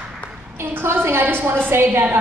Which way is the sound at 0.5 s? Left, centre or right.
Right.